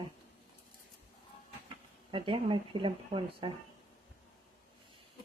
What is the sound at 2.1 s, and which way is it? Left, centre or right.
Speech, right.